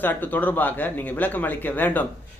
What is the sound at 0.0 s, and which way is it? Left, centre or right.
A man's voice, left.